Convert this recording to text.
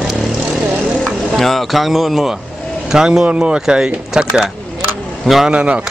No, con muốn mua. Con muốn mua cái tất cả. No, no, no.